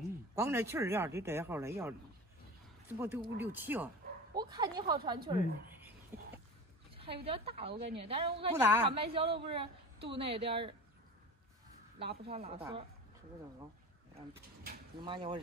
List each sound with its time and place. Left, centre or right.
0.4 s a woman's voice: centre
12.1 s a woman's voice: centre
15.0 s a woman's voice: centre